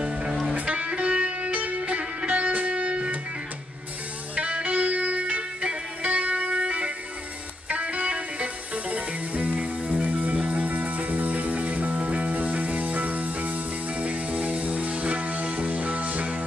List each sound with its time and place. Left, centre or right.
0.3 s music: centre
0.7 s music: right
4.4 s music: right